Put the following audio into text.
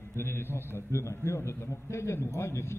Donné naissance à deux vainqueurs, notamment Kayanoura, une fille.